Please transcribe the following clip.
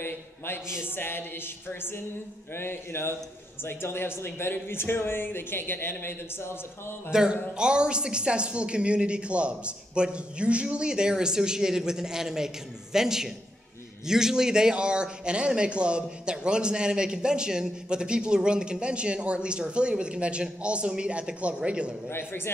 Might be a sad-ish person, right? You know, it's like, don't they have something better to be doing? They can't get anime themselves at home. There are successful community clubs, but usually they are associated with an anime convention. Usually they are an anime club that runs an anime convention, but the people who run the convention, or at least are affiliated with the convention, also meet at the club regularly. Right, for example,